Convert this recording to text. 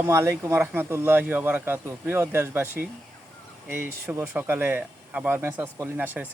আসসালামু আলাইকুম রহমতুল্লাহি ওবারাকাতু। প্রিয় দেশবাসী, এই শুভ সকালে আবার মেসার্স পল্লী নার্সারি।